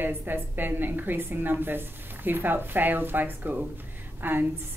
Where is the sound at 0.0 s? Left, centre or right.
Right.